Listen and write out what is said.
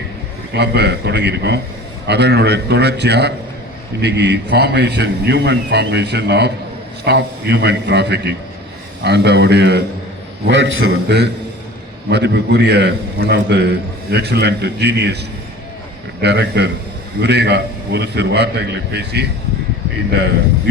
கிளப்பை தொடங்கியிருக்கோம். அதனுடைய தொடர்ச்சியாக இன்னைக்கு formation, human formation of Stop Human Trafficking, அந்த உடைய வேர்ட்ஸை வந்து மதிப்புக்குரிய one of the excellent genius director Eureka ஒரு சிறு வார்த்தைகளை பேசி இந்த.